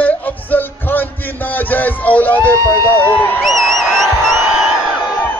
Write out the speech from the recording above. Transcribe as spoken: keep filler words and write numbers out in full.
अफजल खान की नाजायज औलादे पैदा हो रही है।